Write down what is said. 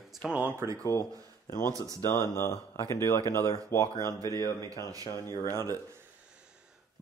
It's coming along pretty cool. And once it's done, I can do like another walk around video of me kind of showing you around it.